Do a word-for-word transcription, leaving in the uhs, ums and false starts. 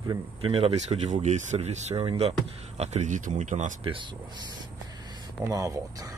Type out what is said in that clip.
Primeira vez que eu divulguei esse serviço, eu ainda acredito muito nas pessoas. Vamos dar uma volta.